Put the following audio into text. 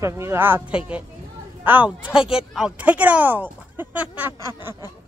From you, I'll take it. I'll take it. I'll take it all.